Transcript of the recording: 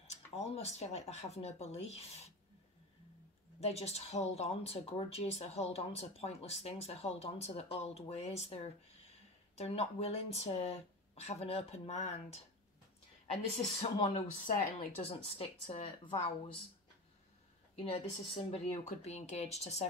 I almost feel like they have no belief. They just hold on to grudges, they hold on to pointless things, they hold on to the old ways. They're not willing to have an open mind. And this is someone who certainly doesn't stick to vows. You know, this is somebody who could be engaged to